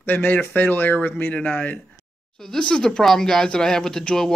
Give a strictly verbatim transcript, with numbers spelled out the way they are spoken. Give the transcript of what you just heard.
They made a fatal error with me tonight. So this is the problem, guys, that I have with the Joy.